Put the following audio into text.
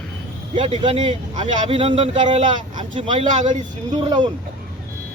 या ठिकाणी आम्ही अभिनंदन करायला आमची महिला आघाडी सिंदूर लावून.